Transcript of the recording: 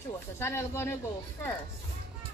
Sure, so Chanel gonna go first.